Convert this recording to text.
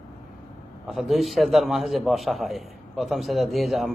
অর্থাৎ দুই সেজদার মাঝে যে বসা হয়, প্রথম সেজদা দিয়ে যে।